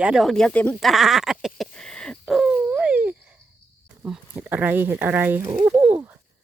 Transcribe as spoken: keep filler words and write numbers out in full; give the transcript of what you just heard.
ดอกเดียวเต็มตา โอ้ย เห็ดอะไรเห็ดอะไรโอ้โห